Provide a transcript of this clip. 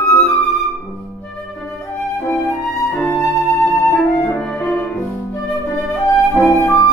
(no speech)